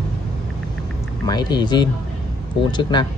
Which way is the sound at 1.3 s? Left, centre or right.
Centre.